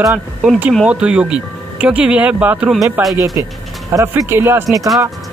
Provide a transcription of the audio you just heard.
दौरान उनकी मौत हुई होगी, क्योंकि वह बाथरूम में पाए गए थे। रफ़ीक इलियास ने कहा।